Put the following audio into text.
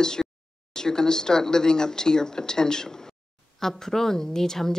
You're going to start living up to your potential. 앞으론 네 잠재.